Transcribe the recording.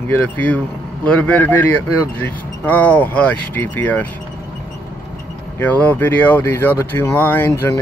Get a few little bit of video. Oh, hush, GPS. Get a little video of these other two mines, and